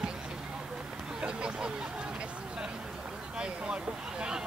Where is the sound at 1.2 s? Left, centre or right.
Right.